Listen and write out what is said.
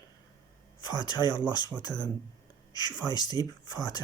Fatiha'yı Allah Subhanahu şifa isteyip Fatiha.